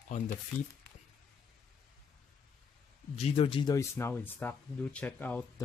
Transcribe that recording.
On the feet. Jidojido is now in stock. Do check out the